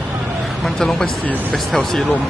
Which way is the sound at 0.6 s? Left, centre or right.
Centre.